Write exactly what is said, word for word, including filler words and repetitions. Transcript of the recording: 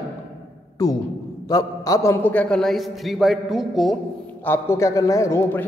To. तो अब अब हमको क्या करना है, इस three by two को आपको क्या करना है, रो ऑपरेशन।